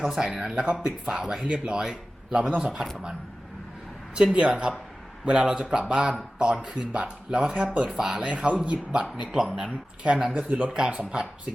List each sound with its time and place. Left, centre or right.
0.0 s speech: centre
4.4 s speech: right
7.5 s speech: right
7.9 s speech: centre
8.2 s speech: right